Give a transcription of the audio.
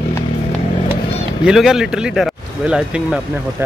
ये लोग यार लिटरली डरा। Well I think मैं अपने होटल।